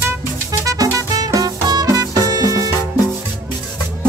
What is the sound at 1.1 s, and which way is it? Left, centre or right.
Music, right.